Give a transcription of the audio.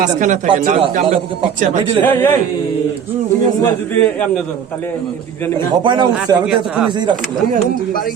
মাঝখানে থাকে না, আমরা পিকচার পাচ্ছি। তুমি মোবাইল যদি এমনি ধরো তাহলে এদিক দিয়ে হপায় না উঠছে, আমি তো এতক্ষণ নিচেই রাখছিলাম।